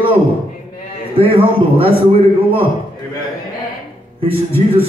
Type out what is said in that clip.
Low. Amen. Stay humble. That's the way to go up. Amen. He said, Jesus.